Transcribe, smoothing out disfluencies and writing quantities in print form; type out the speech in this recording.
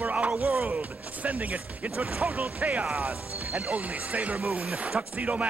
Our world, sending it into total chaos. And only Sailor Moon, Tuxedo Mask.